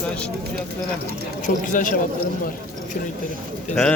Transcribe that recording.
Çok güzel şebaplarım var. Kürekleri. He.